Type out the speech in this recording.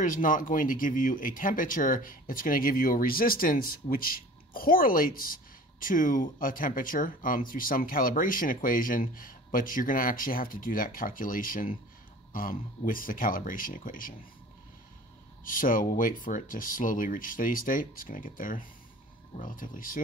Is not going to give you a temperature, it's going to give you a resistance, which correlates to a temperature through some calibration equation, but you're going to actually have to do that calculation with the calibration equation. So we'll wait for it to slowly reach steady state. It's going to get there relatively soon.